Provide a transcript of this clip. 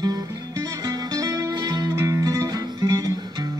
(no speech)